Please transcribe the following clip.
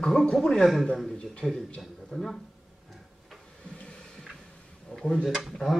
그건 구분해야 된다는 게 이제 퇴계 입장이거든요. 그건 이제 다음.